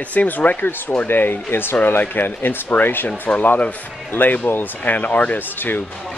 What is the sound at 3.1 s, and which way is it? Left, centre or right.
Speech, left.